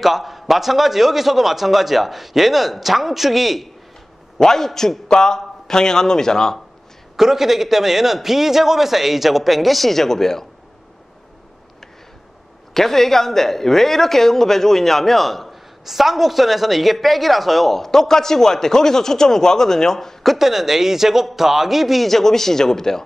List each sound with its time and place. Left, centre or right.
0.0 s a man's voice: centre
4.4 s a woman's voice: centre
7.2 s a man's voice: centre
12.7 s a woman's voice: centre
15.8 s a woman's voice: centre
20.2 s a man's voice: centre
22.0 s a woman's voice: centre